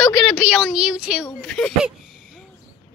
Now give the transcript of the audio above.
Gonna be on YouTube.